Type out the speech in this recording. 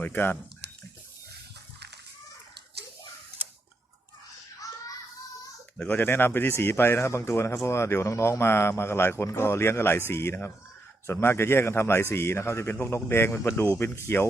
วยก้าน เดี๋ยวก็จะแนะนำเป็นที่สีไปนะครับ บางตัวนะครับเพราะว่าเดี๋ยวน้องๆมากันหลายคนก็เลี้ยงกันหลายสีนะครับ ส่วนมากจะแยกกันทำหลายสีนะครับ จะเป็นพวกนกแดงเป็นประดู่เป็นเขียว